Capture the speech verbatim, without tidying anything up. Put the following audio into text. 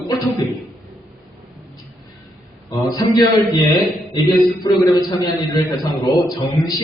꼴통들이. 어, 삼 개월 뒤에 ABS 프로그램에 참여한 이들을 대상으로 정식